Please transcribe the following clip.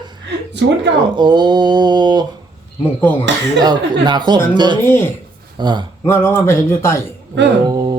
09 โอ้ มุงโก้งอะ เอาหน้าโค้ง มันบ่มี เออ งอลงมาไปเห็นอยู่ใต้ โอ้